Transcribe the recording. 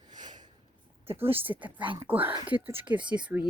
В тепличці тепленько. Квіточки всі свої.